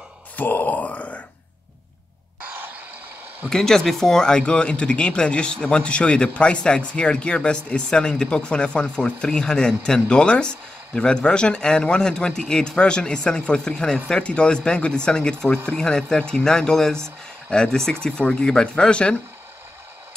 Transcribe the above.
4. Okay, just before I go into the gameplay, I just want to show you the price tags here. GearBest is selling the Pocophone F1 for $310, the red version, and 128 version is selling for $330. Banggood is selling it for $339, the 64 gigabyte version.